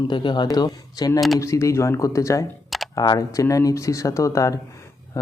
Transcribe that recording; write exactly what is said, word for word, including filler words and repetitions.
থেকে হয়তো চেন্নাই এফসিতেই জয়েন করতে চায়। আর চেন্নাই এফসির সাথেও তার।